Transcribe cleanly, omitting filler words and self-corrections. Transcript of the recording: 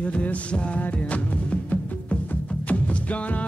Deciding. It's gonna.